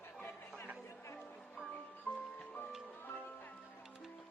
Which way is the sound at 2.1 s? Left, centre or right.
Left.